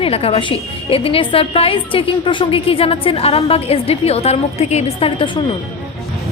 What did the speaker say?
এলাকাবাসী। এদিনের surprise checking প্রসঙ্গে কি জানাচ্ছেন আরামবাগ এসডিপিও, তার মুখ থেকে বিস্তারিত শুনুন।